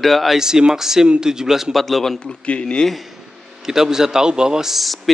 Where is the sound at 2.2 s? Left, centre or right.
Left.